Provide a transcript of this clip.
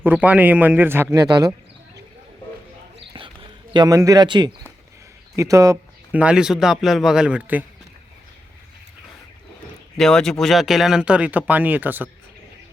रूपाने हे मंदिर झाकण्यात आलं. या मंदिराची इथं नालीसुद्धा आपल्याला बघायला भेटते. देवाची पूजा केल्यानंतर इथं पाणी येत असत.